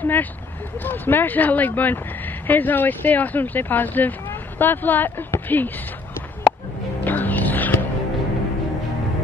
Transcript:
Smash that like button. As always, stay awesome, stay positive. Laugh a lot. Peace.